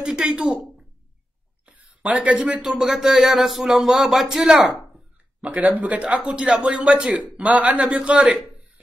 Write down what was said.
Ketika itu Malaikat Jibril turun berkata, "Ya Rasulullah, bacalah." Maka Nabi berkata, "Aku tidak boleh membaca. Ma ana biqari."